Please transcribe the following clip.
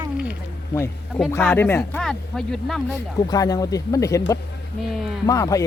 นี่บัดนี้ ห่วย คุ้มค่าเด้แม่ สิพาพอหยุดนำเลยเหรอ คุ้มค่าหยังวะติ มันได้เห็นเบิด แม่ มาพระเอ